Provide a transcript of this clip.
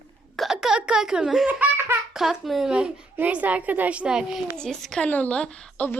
Kalk kalk kalk Ömer. Kalkmıyor Ömer. Neyse arkadaşlar, siz kanala abone